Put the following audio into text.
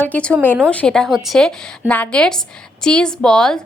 কিছু মেনু, সেটা হচ্ছে nuggets, cheese ball.